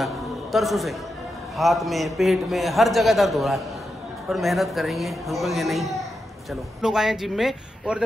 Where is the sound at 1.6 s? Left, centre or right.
Centre.